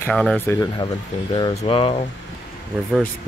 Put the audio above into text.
Counters, they didn't have anything there as well. Reverse.